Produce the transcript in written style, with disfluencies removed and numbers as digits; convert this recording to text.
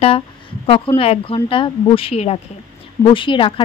কখনো 1 ঘন্টা বসিয়ে রাখে। বসিয়ে রাখার।